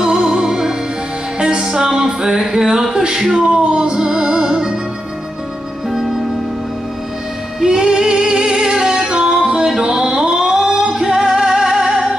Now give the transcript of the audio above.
Et ça me fait quelque chose. Il est entré dans mon cœur.